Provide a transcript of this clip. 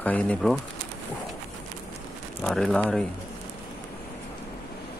Kayak ini bro. Lari-lari.